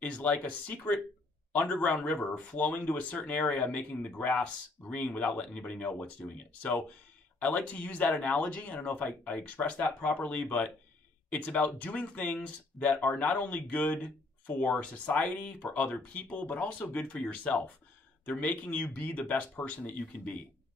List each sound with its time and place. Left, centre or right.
0.0 s speech: centre